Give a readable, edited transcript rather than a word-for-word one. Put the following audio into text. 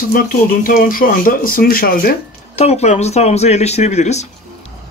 Isıtmakta olduğum tavam şu anda ısınmış halde. Tavuklarımızı tavamıza yerleştirebiliriz.